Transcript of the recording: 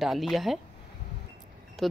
डाल लिया है। तो।